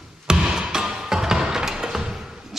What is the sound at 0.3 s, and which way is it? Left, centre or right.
Music, right.